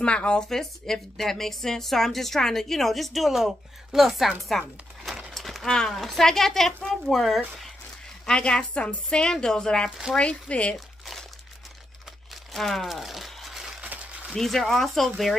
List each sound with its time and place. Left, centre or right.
0.0 s speech: left
0.5 s a woman's voice: centre
5.3 s horse: centre
5.7 s a woman's voice: centre
8.3 s a woman's voice: centre
9.8 s speech: centre
10.1 s speech: left
12.5 s crumpling: centre
13.8 s a sound: right
14.3 s a woman's voice: centre